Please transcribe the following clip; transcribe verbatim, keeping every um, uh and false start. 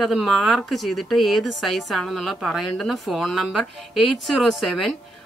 അത് മാർക്ക് ചെയ്തിട്ട് ഏത് സൈസ് ആണെന്നുള്ളത് പറയേണ്ടുന്ന phone number eight zero seven.